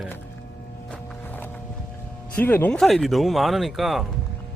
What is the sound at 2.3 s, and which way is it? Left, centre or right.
Speech, centre.